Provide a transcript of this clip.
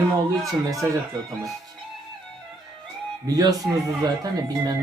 Olduğu için mesaj atıyor otomatik. Biliyorsunuzdur zaten de bilmeyenler.